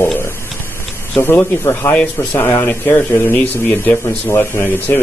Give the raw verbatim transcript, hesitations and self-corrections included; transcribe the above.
So if we're looking for highest percent ionic character, there needs to be a difference in electronegativity.